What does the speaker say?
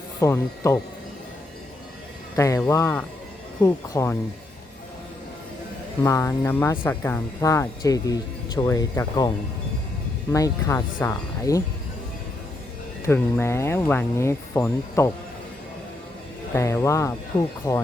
ฝนตก แต่ว่าผู้คน มานมัสการพระเจดีย์ชเวดากอง ไม่ขาดสาย ถึงแม้วันนี้ฝนตก แต่ว่าผู้คน